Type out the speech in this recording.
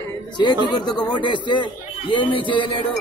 చేతి గుర్తుకు ఓటేస్తే ఏమీ చేయలేడు.